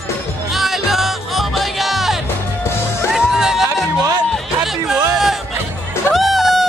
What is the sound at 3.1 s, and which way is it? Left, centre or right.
Music, centre.